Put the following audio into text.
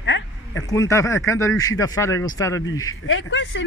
Eh? E quanto è riuscito a fare con sta radice? E questo.